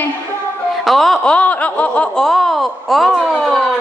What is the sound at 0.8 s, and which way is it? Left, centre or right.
Speech, centre.